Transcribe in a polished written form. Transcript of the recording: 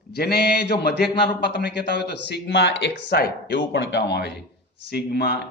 જેને જો મધ્યકના રૂપમાં તમને કહેતા હોય તો સિગ્મા એક્સઆઈ એવું પણ કહેવામાં આવે છે, સિગ્મા.